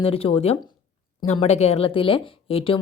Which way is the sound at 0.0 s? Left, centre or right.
Left.